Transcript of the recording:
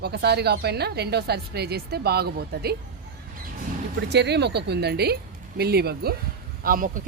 ఒకసారి కాకపోయినా రెండోసారి స్ప్రే చేస్తే బాగా పోతుంది. ఇప్పుడు చెర్రీ మొక్కకు ఉందండి మిల్లీ బగ్గు, ఆ మొక్కకి.